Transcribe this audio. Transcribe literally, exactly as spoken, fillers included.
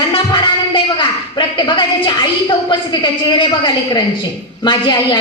त्यांना फार आनंद आहे बघा. प्रत्येक बघा, ज्याची आई इथं उपस्थित आहे त्या चेहरे बघा लेकरांचे. माझी आई.